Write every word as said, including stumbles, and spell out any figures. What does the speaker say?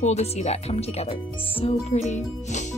Cool to see that come together. So pretty.